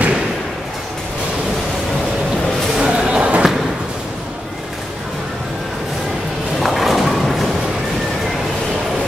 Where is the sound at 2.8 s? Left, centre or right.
Centre.